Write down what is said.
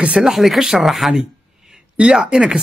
Salaxley ka sharaxani yaa inanka.